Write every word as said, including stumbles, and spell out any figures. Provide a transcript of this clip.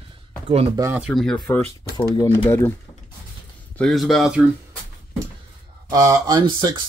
Go in the bathroom here first before we go in the bedroom. So here's the bathroom. Uh, I'm six.